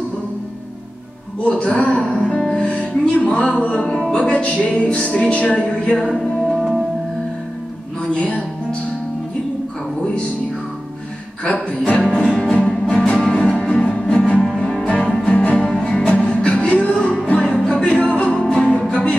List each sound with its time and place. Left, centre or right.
1.4 s music: left
6.1 s music: centre
8.1 s music: centre
11.4 s music: left
12.0 s music: centre
14.4 s cello: centre
15.5 s music: centre
18.4 s music: centre